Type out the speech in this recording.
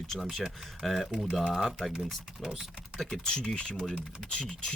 Czy nam się uda. Tak więc no, takie 30, może 30.